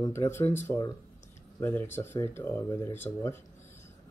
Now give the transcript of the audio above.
Own preference for whether it's a fit or whether it's a wash.